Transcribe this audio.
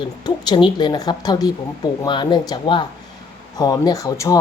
ทุกชนิดเลยนะครับ เท่าที่ผมปลูกมาเนื่องจากว่า หอมเนี่ยเขาชอบ